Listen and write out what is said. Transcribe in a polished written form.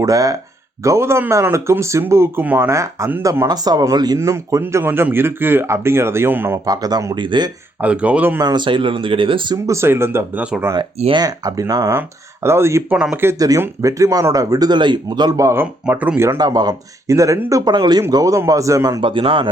கூட கௌதம் மேனனுக்கும் சிம்புவுக்குமான அந்த மனஸ்தாபங்கள் இன்னும் கொஞ்சம் கொஞ்சம் இருக்குது அப்படிங்கிறதையும் நம்ம பார்க்க தான் முடியுது. அது கௌதம் மேனன் சைடில் இருந்து கிடையாது, சிம்பு சைட்லேருந்து அப்படின்னு தான் சொல்கிறாங்க. ஏன் அப்படின்னா, அதாவது இப்போ நமக்கே தெரியும், வெற்றிமாறனோட விடுதலை முதல் பாகம் மற்றும் இரண்டாம் பாகம், இந்த ரெண்டு படங்களையும் கௌதம் வாசுதேவ் மேனன் பார்த்தீங்கன்னா